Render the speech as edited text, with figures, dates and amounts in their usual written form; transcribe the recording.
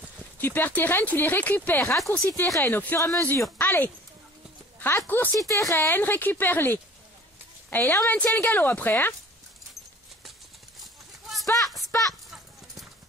Tu perds tes rênes, tu les récupères. Raccourcis tes rênes au fur et à mesure. Allez. Raccourcis tes rênes, récupère-les. Allez, là, on maintient le galop après, hein. Spa, spa.